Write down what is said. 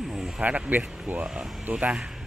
Màu khá đặc biệt của Toyota.